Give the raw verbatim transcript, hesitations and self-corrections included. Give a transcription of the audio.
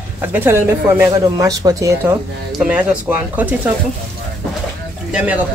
As I telling you before, I gonna do mashed potato. So I just go and cut it up. Then I go.